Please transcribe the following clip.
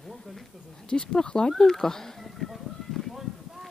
Здесь прохладненько.